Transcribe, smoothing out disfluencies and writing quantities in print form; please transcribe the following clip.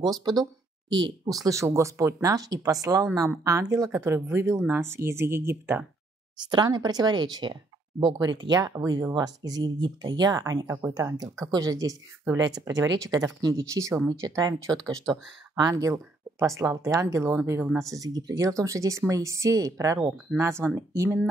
Господу, и услышал Господь наш, и послал нам ангела, который вывел нас из Египта. Странное противоречие. Бог говорит: я вывел вас из Египта, я, а не какой-то ангел. Какое же здесь появляется противоречие, когда в книге чисел мы читаем четко, что ангел послал ты ангела, он вывел нас из Египта. Дело в том, что здесь Моисей, пророк, назван именно